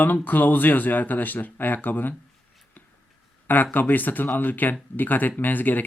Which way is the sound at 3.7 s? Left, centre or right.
Left.